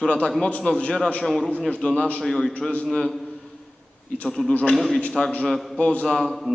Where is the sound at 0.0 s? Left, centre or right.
Left.